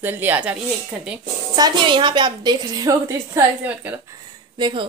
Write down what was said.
जल्दी आ जा रही है 1 घंटे। साथ ही यहाँ पे आप देख रहे हो, तीर्था ऐसे मत करो, देखो।